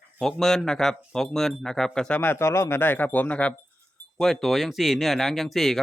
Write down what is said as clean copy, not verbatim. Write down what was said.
60,000นะครับ60,000นะครับก็สามารถต่อรองกันได้ครับผมนะครับ กล้วยตัวยังซี่เนื้อหนังยังซี่ครับ